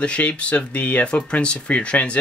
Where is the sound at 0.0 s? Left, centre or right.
Left.